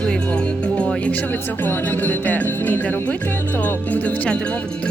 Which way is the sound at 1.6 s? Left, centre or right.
Left.